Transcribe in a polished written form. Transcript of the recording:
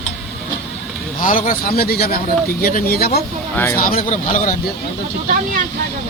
ভালো করে সামনে দিয়ে যাবে, আমরা ইয়েটা নিয়ে যাবো। একদম। সামনে করে ভালো করে একদম ঠিক।